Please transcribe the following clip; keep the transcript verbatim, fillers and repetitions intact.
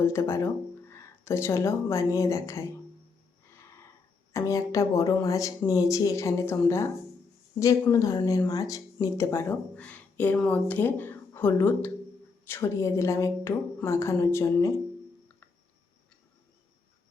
বলতে পারো। তো চলো বানিয়ে দেখাই। আমি একটা বড় মাছ নিয়েছি, এখানে তোমরা যে কোনো ধরনের মাছ নিতে পারো। এর মধ্যে হলুদ ছড়িয়ে দিলাম একটু মাখানোর জন্যে।